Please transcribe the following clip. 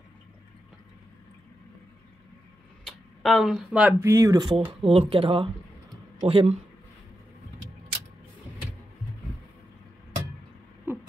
And my beautiful look at her. Or him.